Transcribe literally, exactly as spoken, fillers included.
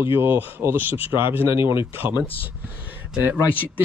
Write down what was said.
Your other subscribers and anyone who comments. Uh, right, this